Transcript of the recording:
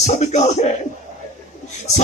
صدقہ ہے۔